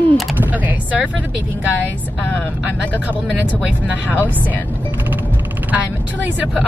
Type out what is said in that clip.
Okay, sorry for the beeping, guys. I'm like a couple minutes away from the house and I'm too lazy to put